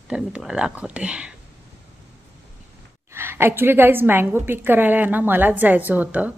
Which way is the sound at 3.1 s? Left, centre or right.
Right.